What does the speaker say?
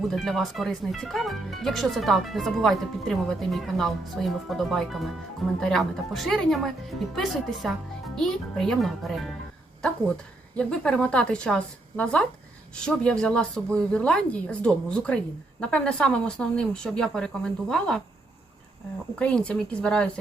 Буде для вас корисне і цікаве. Якщо це так, не забувайте підтримувати мій канал своїми вподобайками, коментарями та поширеннями. Підписуйтеся і приємного перегляду. Так от, якби перемотати час назад, що б я взяла з собою в Ірландію з дому, з України? Напевне, самим основним, що б я порекомендувала українцям, які збираються